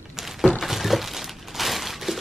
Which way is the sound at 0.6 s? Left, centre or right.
Centre.